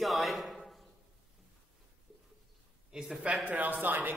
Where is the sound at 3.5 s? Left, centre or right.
Right.